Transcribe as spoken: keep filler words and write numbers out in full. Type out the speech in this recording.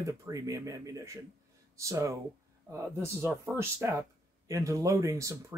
The premium ammunition. So uh, this is our first step into loading some premium.